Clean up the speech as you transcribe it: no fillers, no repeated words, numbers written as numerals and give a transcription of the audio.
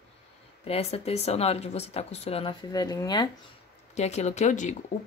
Presta atenção na hora de você tá costurando a fivelinha, que é aquilo que eu digo. O